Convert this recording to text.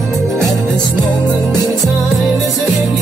At this moment in time, is it in